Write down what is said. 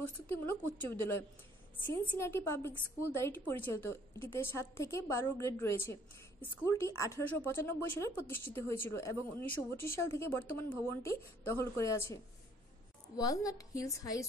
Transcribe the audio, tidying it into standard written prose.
প্রস্তুতিমূলক উচ্চ বিদ্যালয়। Cincinnati public school দ্বারা এটি পরিচালিত। এটিতে 7 থেকে 12 গ্রেড রয়েছে। স্কুলটি 1895 সালে প্রতিষ্ঠিত হয়েছিল এবং 1925 সাল থেকে বর্তমান ভবনটি দখল করে আছে। Walnut Hills High.